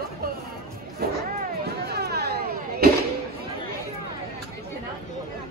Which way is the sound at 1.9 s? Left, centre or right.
Right.